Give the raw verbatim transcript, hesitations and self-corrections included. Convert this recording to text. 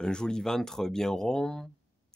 Un joli ventre bien rond,